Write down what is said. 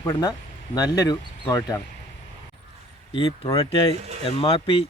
പെടുന്ന നല്ലൊരു പ്രോഡക്റ്റാണ്. ഈ പ്രോഡക്റ്റ് MRP.